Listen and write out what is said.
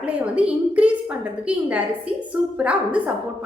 வந்து இன்க்ரீஸ் பண்ணுறதுக்கு இந்த அரிசி சூப்பராக வந்து சப்போர்ட்.